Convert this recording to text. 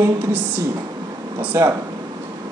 Entre si, tá certo?